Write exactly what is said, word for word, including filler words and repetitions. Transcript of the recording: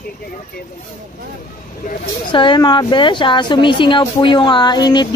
So yun mga besh, ah, sumisingaw po yung ah, init.